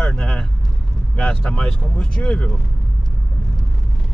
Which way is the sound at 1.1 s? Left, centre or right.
Left.